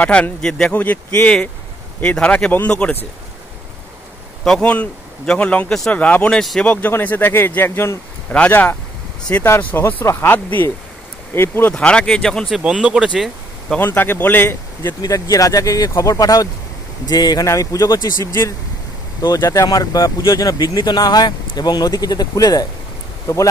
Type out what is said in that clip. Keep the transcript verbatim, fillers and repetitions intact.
পাঠান যে দেখো যে কে এই ধারাকে বন্ধ করেছে। তখন যখন লঙ্কেশ্বর রাবণের সেবক যখন এসে দেখে যে একজন রাজা সে তার সহস্র হাত দিয়ে এই পুরো ধারাকে যখন সে বন্ধ করেছে, তখন তাকে বলে যে তুমি তাকে গিয়ে রাজাকে গিয়ে খবর পাঠাও যে এখানে আমি পুজো করছি শিবজির, তো যাতে আমার পুজোর জন্য বিঘ্নিত না হয় এবং নদীকে যাতে খুলে দেয়। তো বলে।